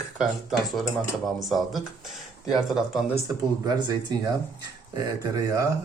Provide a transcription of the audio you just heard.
Kaynadıktan sonra hemen tabağımıza aldık. Diğer taraftan da işte pul biber, zeytinyağı, tereyağı.